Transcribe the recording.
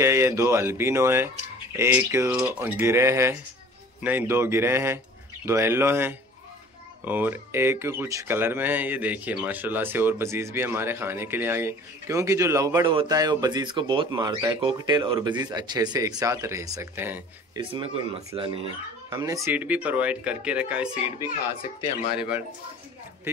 ये दो अल्बिनो है, एक गिरे है, नहीं दो गिरे हैं, दो येलो हैं और एक कुछ कलर में है। ये देखिए माशाल्लाह से। और बजीज़ भी हमारे खाने के लिए आ गए, क्योंकि जो लव बर्ड होता है वो बजीज़ को बहुत मारता है। कॉकटेल और बजीज़ अच्छे से एक साथ रह सकते हैं, इसमें कोई मसला नहीं है। हमने सीड भी प्रोवाइड करके रखा है, सीड भी खा सकते हैं हमारे बर्ड।